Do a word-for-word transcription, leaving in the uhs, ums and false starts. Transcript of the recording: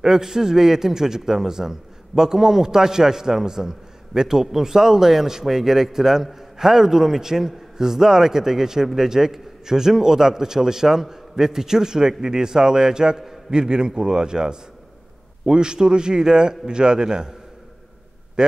Öksüz ve yetim çocuklarımızın, bakıma muhtaç yaşlılarımızın ve toplumsal dayanışmayı gerektiren her durum için hızlı harekete geçebilecek, çözüm odaklı çalışan ve fikir sürekliliği sağlayacak bir birim kuracağız. Uyuşturucu ile mücadele.